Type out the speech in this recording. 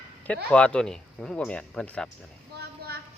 เฮ็ดพอตัวนี้บ่แม่นเพิ่นสับตัวนี้ บ่บ่